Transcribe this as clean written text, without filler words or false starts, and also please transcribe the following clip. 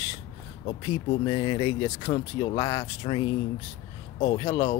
Or people, man, they just come to your live streams. Oh, hello.